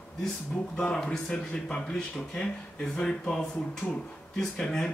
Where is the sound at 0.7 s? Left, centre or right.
Centre.